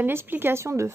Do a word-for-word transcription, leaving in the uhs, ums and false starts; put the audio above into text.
L'explication de